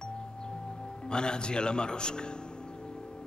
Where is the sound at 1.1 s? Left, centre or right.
Left.